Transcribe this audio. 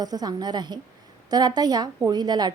असं सांगणार आहे. तर आता ह्या पोळीला लाट.